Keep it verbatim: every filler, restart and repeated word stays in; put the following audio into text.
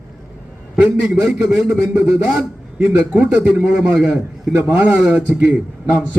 Bending வைக்க வேண்டும் என்பதுதான் இந்த கூட்டத்தின் மூலமாக இந்த மாநகராட்சிக்கு நாம்.